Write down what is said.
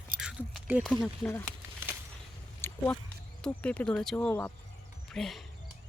শুধু দেখুন আপনারা কত পেঁপে ধরেছে, ও বাপরে।